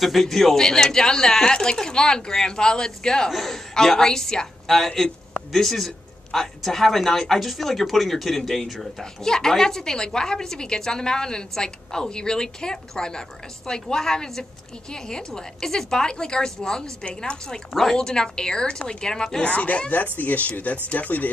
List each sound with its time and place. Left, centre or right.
0.0 s speech: centre
5.5 s a sound: centre
6.6 s speech: centre
19.4 s speech: left